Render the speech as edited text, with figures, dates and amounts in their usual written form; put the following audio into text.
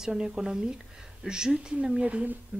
Ekonomik zhyti në mjerim.